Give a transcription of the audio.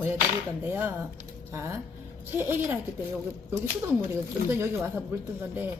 보여드릴 건데요. 자, 체액이라 했기 때문에 여기 수돗물이고 좀 더 여기 와서 물 뜬 건데.